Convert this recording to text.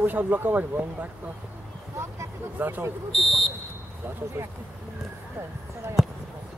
Musiał odblokować, bo on tak to zaczął coś.